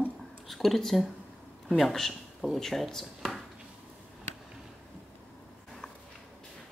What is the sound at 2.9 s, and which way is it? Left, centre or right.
Speech, centre.